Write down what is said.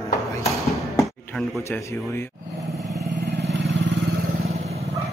भाई ठंड कुछ ऐसी हो रही है।